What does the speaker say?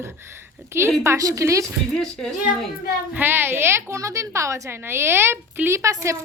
কি পাশ ক্লিপ। হ্যাঁ, এ কোনোদিন পাওয়া যায় না, এ ক্লিপ আর।